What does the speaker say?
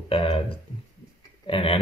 An